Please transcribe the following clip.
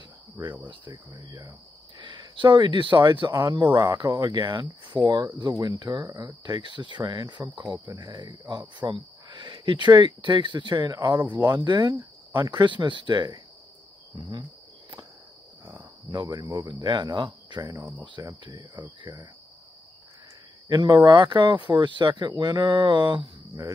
Realistically, yeah. So he decides on Morocco again for the winter, takes the train from Copenhagen, he takes the train out of London on Christmas Day. Nobody moving then, huh? Train almost empty. Okay. In Morocco for a second winter,